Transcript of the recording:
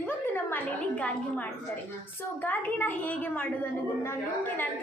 ಇವತ್ತು ನಮ್ಮ ಮನೇಲಿ ಗಾರ್ಗಿ ಮಾಡ್ತಾರೆ. ಸೊ ಗಾರ್ಗಿನ ಹೇಗೆ ಮಾಡೋದು ಅನ್ನೋದನ್ನ ನಿಮಗೆ ನಾನು.